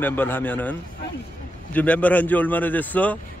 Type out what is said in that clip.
맨발 하면은. 이제 맨발 한 지 얼마나 됐어?